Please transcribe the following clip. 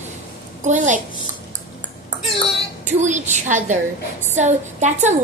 Going like to each other. So that's a